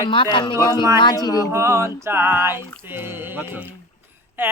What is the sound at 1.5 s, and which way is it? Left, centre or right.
Music, right.